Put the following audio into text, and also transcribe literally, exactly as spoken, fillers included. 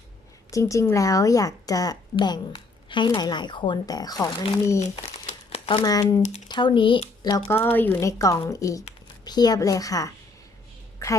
จริงๆแล้วอยากจะแบ่งให้หลายๆคนแต่ของมันมี ประมาณเท่านี้แล้วก็อยู่ในกล่องอีกเพียบเลยค่ะ ใคร